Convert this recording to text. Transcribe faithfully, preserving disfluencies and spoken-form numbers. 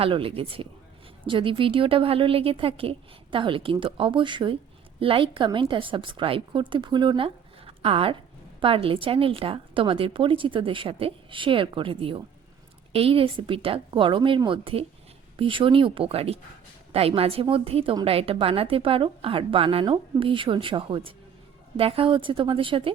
ভালো লেগেছে। যদি ভিডিওটা ভালো লেগে থাকে তাহলে কিন্তু অবশ্যই লাইক, কমেন্ট আর সাবস্ক্রাইব করতে ভুলো না, আর পারলে চ্যানেলটা তোমাদের পরিচিতদের সাথে শেয়ার করে দিও। এই রেসিপিটা গরমের মধ্যে ভীষণই উপকারী, তাই মাঝে মধ্যেই তোমরা এটা বানাতে পারো, আর বানানো ভীষণ সহজ। দেখা হচ্ছে তোমাদের সাথে।